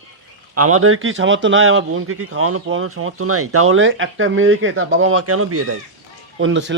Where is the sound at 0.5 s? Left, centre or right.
Right.